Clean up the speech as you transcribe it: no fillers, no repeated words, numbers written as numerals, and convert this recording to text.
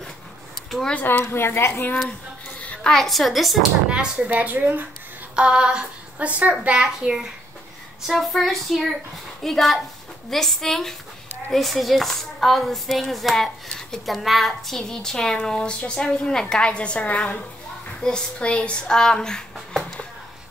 Doors, we have that thing on. Alright, so this is the master bedroom. Let's start back here. So first here, you got this thing. This is just all the things that, like the map, TV channels, just everything that guides us around this place.